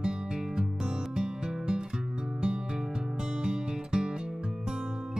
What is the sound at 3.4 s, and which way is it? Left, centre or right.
Music, centre.